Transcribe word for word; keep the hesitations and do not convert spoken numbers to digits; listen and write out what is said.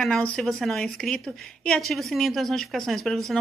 Canal se você não é inscrito e ative o sininho das notificações para você não